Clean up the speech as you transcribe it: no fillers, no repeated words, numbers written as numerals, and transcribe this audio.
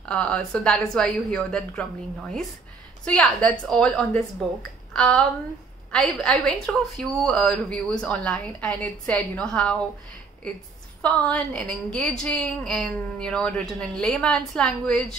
So that is why you hear that grumbling noise. So yeah, that's all on this book. I went through a few reviews online, and it said, you know, how it's fun and engaging and, you know, written in layman's language.